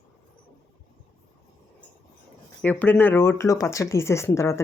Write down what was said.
ఎప్పుడైనా రోట్లో పచ్చడి తీసేసిన తర్వాత.